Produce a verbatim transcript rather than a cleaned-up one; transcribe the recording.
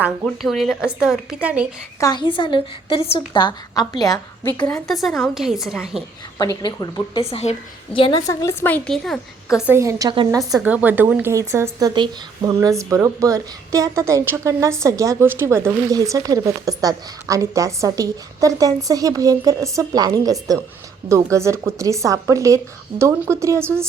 सांगून ठेवलेलं असतं अर्पिताने, काही झालं तरीसुद्धा आपल्या विक्रांतचं नाव घ्यायचं नाही. पण इकडे हुडबुट्टे साहेब यांना चांगलंच माहिती आहे ना कसं ह्यांच्याकडनं सगळं वदवून घ्यायचं असतं ते, म्हणूनच बरोबर ते आता त्यांच्याकडनं सगळ्या गोष्टी वदवून घ्यायचं ठरवत असतात आणि त्याचसाठी तर त्यांचं हे भयंकर असं प्लॅनिंग असतं. दोघं जर कुत्री सापडलेत, दोन कुत्री अजून.